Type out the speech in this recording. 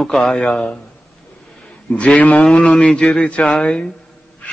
কায়া, যে মৌন নিজের চায়।